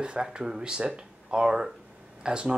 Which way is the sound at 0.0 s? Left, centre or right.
Centre.